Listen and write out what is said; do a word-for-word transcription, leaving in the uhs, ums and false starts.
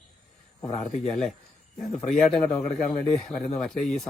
പ്രാർത്ഥിക്കുക അല്ലേ? ഞാൻ ഫ്രീ ആയിട്ട് അങ്ങ് ടോക്കെടുക്കാൻ വേണ്ടി വരുന്ന മറ്റേ ഈ.